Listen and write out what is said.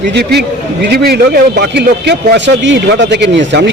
বিজেপির লোক এবং বাকি লোককে পয়সা দিয়ে ইটভাটা থেকে নিয়ে এসেছে। আপনি।